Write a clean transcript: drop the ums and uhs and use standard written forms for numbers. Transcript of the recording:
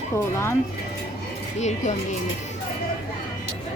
Olan bir gömleğimiz.